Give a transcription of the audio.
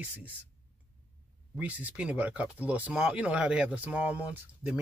Reese's peanut butter cups, the little small, you know how they have the small ones, the